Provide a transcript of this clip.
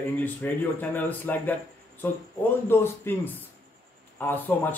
English radio channels like that. So all those things are so much.